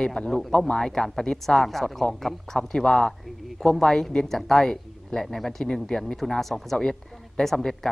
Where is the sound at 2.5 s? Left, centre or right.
Centre.